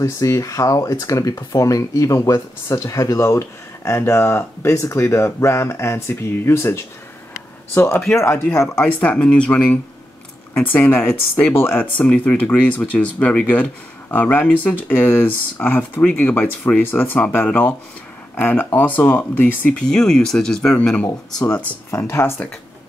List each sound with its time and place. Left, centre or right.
0.0 s speech: left
8.8 s speech: centre
19.8 s speech: centre
21.9 s speech: left